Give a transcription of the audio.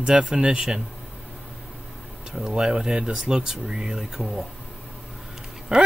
Definition. Turn the light would hit. This looks really cool.